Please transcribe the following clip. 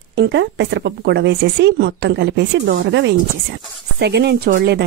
ఇంకా పెసరపప్పు కూడా వేసేసి మొత్తం కలిపేసి దోరగా వేయించేసాను. సెగ నేను చూడలేదండి.